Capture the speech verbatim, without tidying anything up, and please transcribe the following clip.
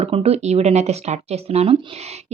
కోరుకుంటూ ఈ వీడియోని అయితే స్టార్ట్ చేస్తున్నాను.